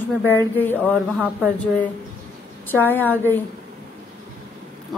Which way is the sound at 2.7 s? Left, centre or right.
Centre.